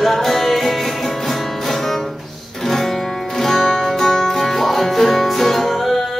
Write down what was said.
ไร ว่าจะเธอ